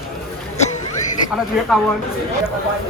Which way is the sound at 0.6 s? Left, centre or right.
Centre.